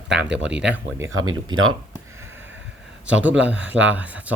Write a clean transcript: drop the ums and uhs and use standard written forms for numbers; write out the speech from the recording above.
ตามแต่พอดีนะหวยไม่เข้าไม่หลุดพี่น้อง2 ทุ่มลา